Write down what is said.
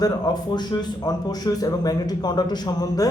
Off post switch, on post switch এবং magnetic contactor সম্বন্ধে।